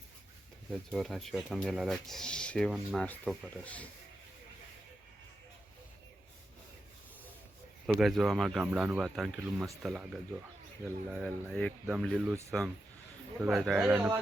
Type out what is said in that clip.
તો જો રાશ્યો તમે વહેલા સેવન નાસ્તો કરે છે. તો ગાઈસ, જો અમારા ગામડાનું વાતાવરણ કેટલું મસ્ત લાગે. જો વહેલા વહેલા એકદમ લીલું સમ. તો ગાઈસ, રાયડાનું.